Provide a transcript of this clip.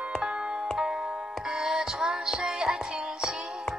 歌唱谁爱听起？